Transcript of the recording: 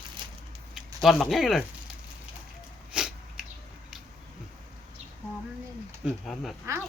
ตอนบักง่ายเลย หอมนี่ อืมหอมอ่ะ เอ้า